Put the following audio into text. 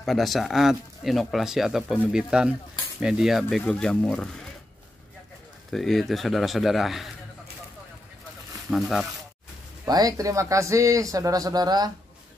Pada saat inokulasi atau pembibitan media baglog jamur. Itu saudara-saudara. Mantap. Baik, terima kasih saudara-saudara.